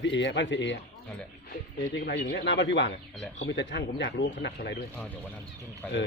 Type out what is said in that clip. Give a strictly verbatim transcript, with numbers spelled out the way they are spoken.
พี่เออะบ้านพี่เออะ นั่นแหละ เอเจ๊กำไรอยู่ตรงเนี้ยหน้าบ้านพี่วางอ่ะ นั่นแหละ เขามีแต่ช่างผมอยากรู้เขาหนักเท่าไหร่ด้วย เออเดี๋ยววันนั้นขึ้นไป เออ